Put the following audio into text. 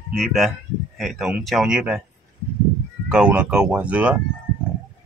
Nhíp đây, hệ thống treo nhíp đây. Cầu là cầu quả dứa.